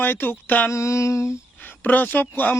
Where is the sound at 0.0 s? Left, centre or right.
Left.